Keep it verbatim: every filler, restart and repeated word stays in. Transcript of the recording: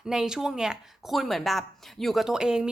ในช่วงเนี้ยคุณเหมือนแบบอยู่กับตัวเอง